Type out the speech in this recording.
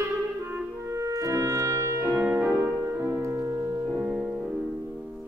(no speech)